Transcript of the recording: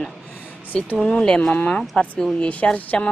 Surtout nous les mamans, parce que u ye charge caman.